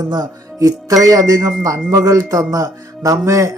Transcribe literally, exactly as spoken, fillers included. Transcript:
നിന്ന് ഇത്രയധികം നന്മകൾ തന്ന് നമ്മെ.